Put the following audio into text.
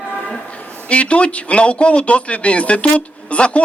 І йдуть в науково-дослідний інститут, заходять.